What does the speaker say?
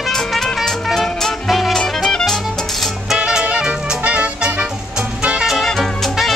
(no speech)